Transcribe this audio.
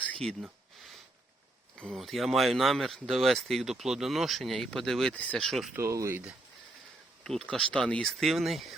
Східну. От, я маю намір довести їх до плодоношення і подивитися, що з того вийде. Тут каштан їстивний.